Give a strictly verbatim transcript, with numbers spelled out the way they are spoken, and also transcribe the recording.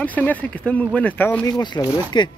Se me hace que está en muy buen estado, amigos. La verdad es que